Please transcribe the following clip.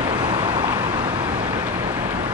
(no speech)